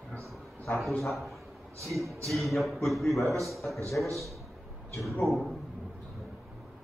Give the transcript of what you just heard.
Satu siji nyebut kuwi wae wis tegese wis jero.